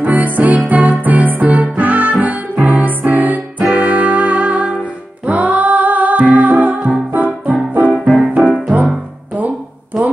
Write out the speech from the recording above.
Muziek, dat is de allermooiste taal. Pom, pom, pom, pom, pom, pom, pom.